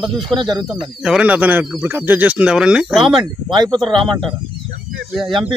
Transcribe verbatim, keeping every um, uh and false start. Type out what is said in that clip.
చూసుకునే జరుగుతుందండి. ఎవరండి అతను ఇప్పుడు కబ్జా చేస్తుంది? ఎవరండి? రామండి, వాయుపుత్ర రామ్ అంటారు, ఎంపీ.